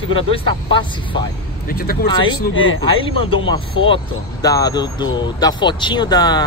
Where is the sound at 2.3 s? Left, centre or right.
Left.